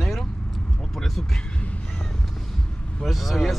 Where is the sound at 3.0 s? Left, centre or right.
Centre.